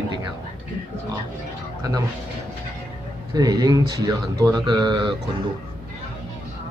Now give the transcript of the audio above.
顶了，啊，看到吗？这里已经起了很多那个纹路。